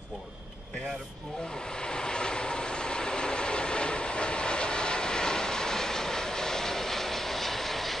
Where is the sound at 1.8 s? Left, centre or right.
Left.